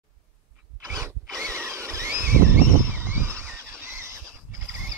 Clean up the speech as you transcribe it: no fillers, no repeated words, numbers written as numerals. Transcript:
(no speech)